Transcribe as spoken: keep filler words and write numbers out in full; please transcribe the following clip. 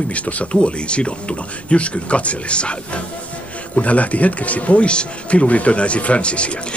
Toimistossa tuoliin sidottuna jyskyn katsellessa häntä. Kun hän lähti hetkeksi pois, Filuri tönäisi Francisia.